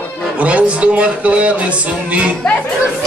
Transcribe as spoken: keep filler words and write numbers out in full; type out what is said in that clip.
В роздумах клени сумні.